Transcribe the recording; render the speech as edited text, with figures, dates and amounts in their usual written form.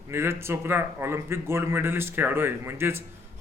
Neeraj Chopra Olympic gold medallist खेळाडू आहे, म्हणजेच.